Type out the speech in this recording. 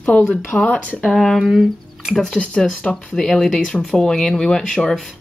Folded part. That's just to stop the LEDs from falling in. We weren't sure if